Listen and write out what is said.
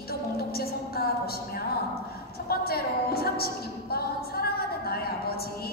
기도 공동체 성가 보시면 첫 번째로 36번 사랑하는 나의 아버지.